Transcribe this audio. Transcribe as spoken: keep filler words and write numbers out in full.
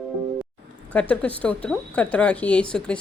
கர்த்தருக்கு ஸ்தோத்திரம். கர்த்தராகிய இயேசு கிறிஸ்து.